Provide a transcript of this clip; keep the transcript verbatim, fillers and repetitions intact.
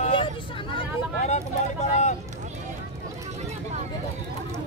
Iya, di sana. Barat kembali barat.